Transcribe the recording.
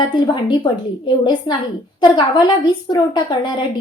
भांडी पडली. एवढेच नाही तर गावाला वीज पुरवठा करणाऱ्या.